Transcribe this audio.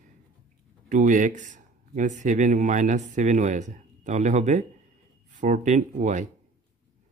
2x, এখানে 7 minus 7y আছে, তাহলে হবে 14y।